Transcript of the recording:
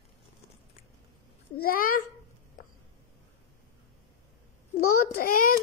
The boat is.